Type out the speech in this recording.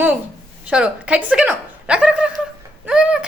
Move, সরো। খাইতেছো কেন? রাখো রাখো রাখো, না, না, না।